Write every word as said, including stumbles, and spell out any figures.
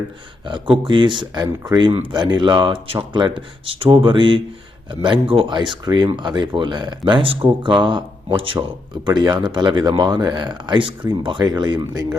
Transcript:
Cookies and cream, vanilla, chocolate, strawberry, mango ice cream, அதே போல மேஸ்கோகா மொச்சோ, இப்படியான பலவிதமான ஐஸ்கிரீம் வகைகளையும் நீங்கள்.